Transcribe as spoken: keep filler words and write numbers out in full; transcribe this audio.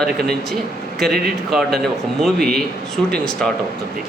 తారీఖు నుంచి credit card అనే ఒక movie shooting start అవుతుంది.